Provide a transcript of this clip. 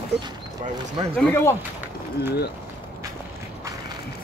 But it was nice. Let me get one. Yeah.